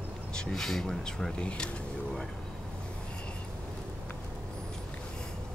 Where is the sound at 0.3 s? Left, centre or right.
Centre.